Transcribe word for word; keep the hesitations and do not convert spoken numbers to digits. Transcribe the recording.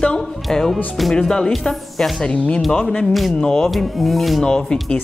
Então, é, os primeiros da lista é a série Mi nove, né? Mi nove, Mi nove E.